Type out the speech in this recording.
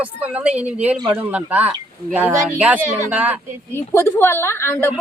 పుస్తకం మీద 8,000 పడి ఉందంట గ్యాస్ మీద. ఈ పొదుపు వల్ల ఆమె డబ్బు.